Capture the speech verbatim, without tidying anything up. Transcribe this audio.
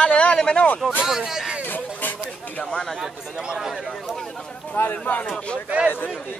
Dale, dale, menor. Mira, manager, te está llamando. Dale, hermano.